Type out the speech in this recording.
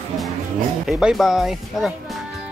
Hey, bye-bye. Ano?